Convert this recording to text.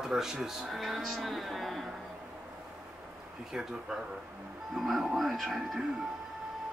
Our shoes. I can't stop it for long. He can't do it forever. No matter what I try to do.